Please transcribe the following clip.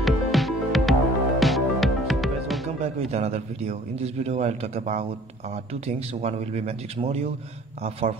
Guys, welcome back with another video. In this video I'll talk about two things. One will be Magisk module for